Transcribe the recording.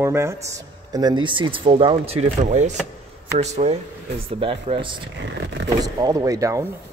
Floor mats. And then these seats fold down two different ways. First way is the backrest goes all the way down.